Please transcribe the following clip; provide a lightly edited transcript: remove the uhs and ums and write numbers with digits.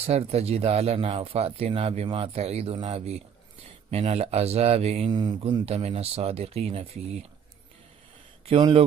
अक्सरत जिदालना फ़अतिना बिमा तईदुना बिहि मिनल अज़ाब इन कुंत मिनस सादिक़ीन फ़ीह। कि उन लोगों।